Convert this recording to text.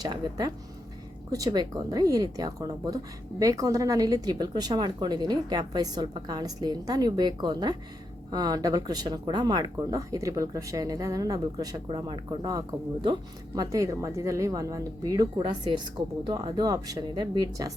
ಆಗುತ್ತೆ. ಕುಚ್ಚು ಬೇಕು ಅಂದರೆ ಈ ರೀತಿ ಹಾಕೊಂಡು ಹೋಗ್ಬೋದು. ಬೇಕು ಅಂದರೆ ನಾನಿಲ್ಲಿ ತ್ರಿಬಲ್ ಕ್ರೋಶ ಮಾಡ್ಕೊಂಡಿದ್ದೀನಿ, ಗ್ಯಾಪ್ ವೈಸ್ ಸ್ವಲ್ಪ ಕಾಣಿಸ್ಲಿ ಅಂತ. ನೀವು ಬೇಕು ಅಂದರೆ ಡಬಲ್ ಕ್ರೋಶನ ಕೂಡ ಮಾಡಿಕೊಂಡು, ಈ ತ್ರಿಬಲ್ ಕ್ರೋಶ ಏನಿದೆ ಅದನ್ನು ಡಬಲ್ ಕ್ರೋಶ ಕೂಡ ಮಾಡಿಕೊಂಡು ಹಾಕೋಬೋದು. ಮತ್ತು ಇದ್ರ ಮಧ್ಯದಲ್ಲಿ ಒಂದು ಒಂದು ಬೀಡು ಕೂಡ ಸೇರಿಸ್ಕೋಬೋದು, ಅದು ಆಪ್ಷನ್ ಇದೆ. ಬೀಡ್ ಜಾಸ್ತಿ.